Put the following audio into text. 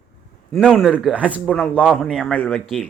இன்னொன்று இருக்குது, ஹஸ்புனல்லாஹு நிஅமல் வக்கீல்.